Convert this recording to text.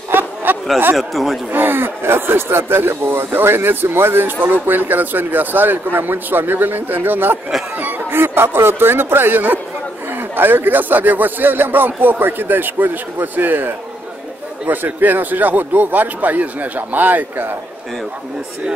Trazer a turma de volta. Essa estratégia é boa. Até o Renê Simões, a gente falou com ele que era seu aniversário, ele, como é muito seu amigo, ele não entendeu nada. Aí falou, eu tô indo pra aí, né? Aí eu queria saber, você lembrar um pouco aqui das coisas que você fez, né? Você já rodou vários países, né? Jamaica. É, eu comecei.